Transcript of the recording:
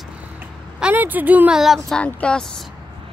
I need to do my left hand cause.